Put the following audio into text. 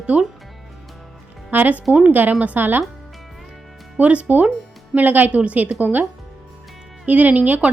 தூள், அரை spoon garam masala, 1 spoon மிளகாய் தூள் சேர்த்துக்கோங்க. இதில் நீங்கள்